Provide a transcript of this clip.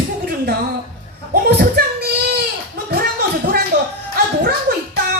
그런다. 어머 소장님, 뭐 노란 거 줘, 노란 거. 아, 노란 거 있다.